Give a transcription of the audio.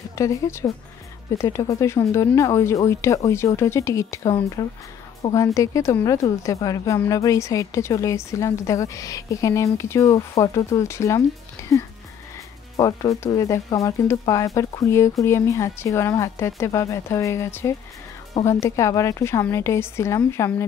ভেতরটা দেখেছো? ভেতরটা কত সুন্দর না? ওই যে ওইটা, ওই যে ওটা হচ্ছে টিকিট কাউন্টার, ওখান থেকে তোমরা তুলতে পারবে। আমরা আবার এই সাইডটা চলে এসেছিলাম। তো দেখো এখানে আমি কিছু ফটো তুলছিলাম। ফটো তুলে দেখো আমার কিন্তু পা এবার খুঁড়িয়ে খুঁড়িয়ে আমি হাঁটছি, কারণ আমার হাঁটতে হাঁটতে পা ব্যথা হয়ে গেছে। ওখান থেকে আবার একটু সামনেটা এসেছিলাম, সামনে।